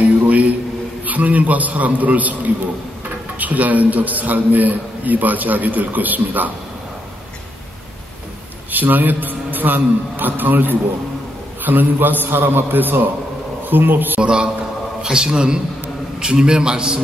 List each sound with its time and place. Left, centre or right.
0.3 s a sound: right
1.0 s a man's voice: right
8.7 s a man's voice: right
14.2 s a man's voice: right